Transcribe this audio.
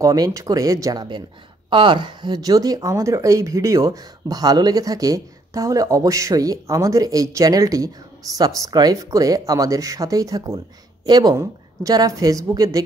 Comment করে জানাবেন। আর যদি আমাদের এই ভিডিও ভালো লেগে থাকে তাহলে অবশ্যই আমাদের এই চ্যানেলটি সাবস্ক্রাইব করে আমাদের সাথেই থাকুন এবং যারা ফেসবুকে।